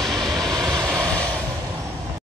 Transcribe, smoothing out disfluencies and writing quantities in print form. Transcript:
(no speech)